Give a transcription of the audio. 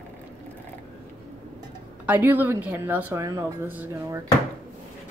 I do live in Canada, so I don't know if this is gonna work.